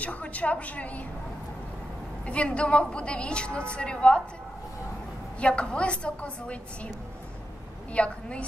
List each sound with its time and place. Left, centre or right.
0.0 s a woman's voice: left
2.2 s a woman's voice: centre
5.4 s a woman's voice: centre
7.9 s a woman's voice: centre